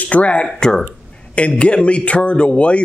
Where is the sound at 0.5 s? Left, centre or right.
Centre.